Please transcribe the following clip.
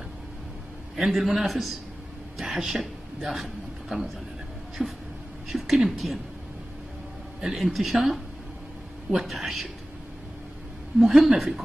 عند المنافس، تحشد داخل المنطقة المظللة. شوف شوف كلمتين، الانتشار والتحشد، مهمة في.